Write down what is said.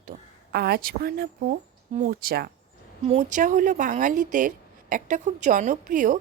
আজ বানাবো মোচা। মোচা হলো বাঙালিদের একটা খুব জনপ্রিয়।